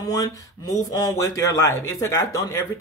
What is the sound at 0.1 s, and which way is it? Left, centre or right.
Speech, centre.